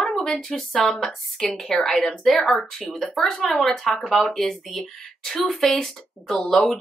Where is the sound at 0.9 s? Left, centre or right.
Centre.